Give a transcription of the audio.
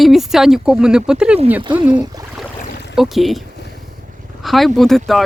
Місця нікому не потрібні, то ну окей. Хай буде так.